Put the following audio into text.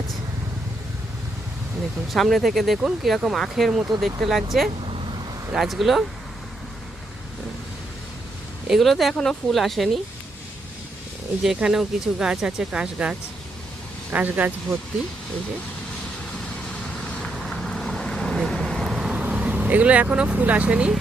দেখুন সামনে থেকে দেখুন কীরকম আখের মতো দেখতে লাগছে গাছগুলো। এগুলোতে এখনো ফুল আসেনি। এই যে এখানেও কিছু গাছ আছে, কাশ গাছ, কাশ গাছ ভর্তি। এই যে দেখুন, এগুলো এখনো ফুল আসেনি।